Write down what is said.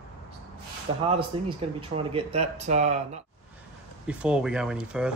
The hardest thing is going to be trying to get that nut. Before we go any further,